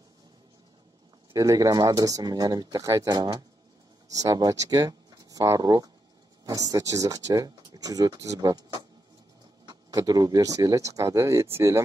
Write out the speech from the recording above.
Telegram adresimni yana bitta qaytaraman. @Farruh_331. Qidiruv bersanglar chiqadi, aytsanglar.